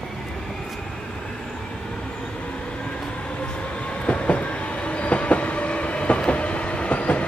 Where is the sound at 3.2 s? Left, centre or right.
Left.